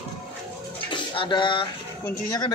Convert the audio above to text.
Ada kuncinya kan.